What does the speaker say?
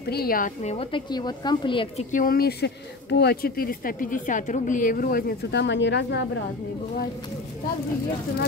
Приятные. Вот такие вот комплектики у Миши по 450 рублей в розницу. Там они разнообразные бывают. Также есть у нас.